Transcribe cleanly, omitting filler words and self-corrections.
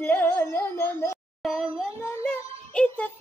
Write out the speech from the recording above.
لا لا لا لا لا لا لا.